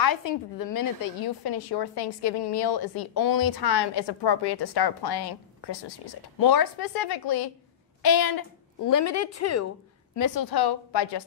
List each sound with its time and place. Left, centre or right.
0.0 s a woman's voice: left
10.1 s a woman's voice: left